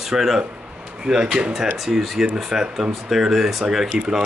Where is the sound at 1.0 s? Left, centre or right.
Right.